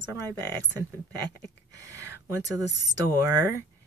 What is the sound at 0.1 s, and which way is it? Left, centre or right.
Speech, centre.